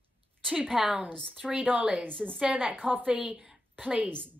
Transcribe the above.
£2, $3. Instead of that coffee, please